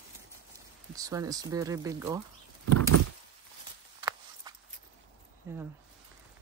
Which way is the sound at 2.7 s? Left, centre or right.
Right.